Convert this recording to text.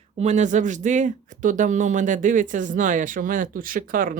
У мене завжди, хто давно мене дивиться, знає, що в мене тут шикарна.